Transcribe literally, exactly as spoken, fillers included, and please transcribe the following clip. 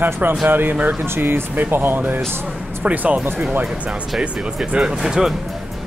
Hash brown patty, American cheese, maple hollandaise. It's pretty solid. Most people like it. Sounds tasty. Let's get to it. Let's get to it.